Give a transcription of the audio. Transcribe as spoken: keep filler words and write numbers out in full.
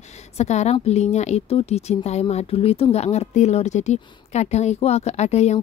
Sekarang belinya itu di Jintaima. Dulu itu nggak ngerti, lur. Jadi kadang itu agak ada yang.